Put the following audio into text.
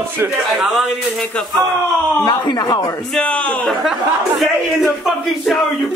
How long have you been handcuffed for? 9 hours. No! Stay in the fucking shower, you.